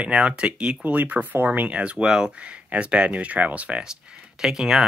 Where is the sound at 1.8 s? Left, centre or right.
Right.